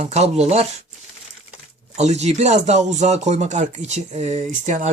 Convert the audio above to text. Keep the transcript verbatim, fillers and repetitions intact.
Kablolar alıcıyı biraz daha uzağa koymak için e, isteyen.